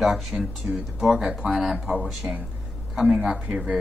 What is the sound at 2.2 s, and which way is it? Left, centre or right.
Speech, right.